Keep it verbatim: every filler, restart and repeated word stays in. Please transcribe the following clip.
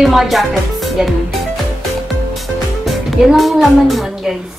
Yung mga jackets, ganun. Yan lang yung laman nun, guys.